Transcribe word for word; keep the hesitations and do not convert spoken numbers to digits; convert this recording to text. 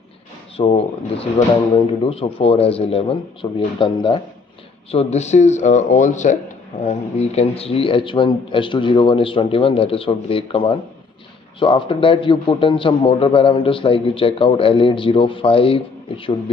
So this is what I'm going to do. So four as eleven. So we have done that. So this is, uh, all set, and we can see H one H two zero one is twenty-one, that is for brake command. So after that you put in some motor parameters, like you check out L eight zero five, it should be